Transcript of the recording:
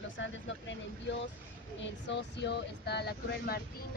Los Andes no creen en Dios, El Socio, está La Cruel Martina.